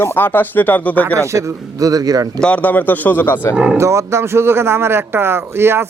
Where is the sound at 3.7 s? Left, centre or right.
Right.